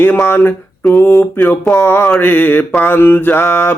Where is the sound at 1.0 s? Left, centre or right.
Left.